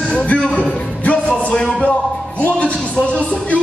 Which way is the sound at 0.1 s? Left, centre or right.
Left.